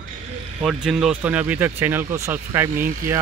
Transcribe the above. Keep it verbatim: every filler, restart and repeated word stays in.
और जिन दोस्तों ने अभी तक चैनल को सब्सक्राइब नहीं किया।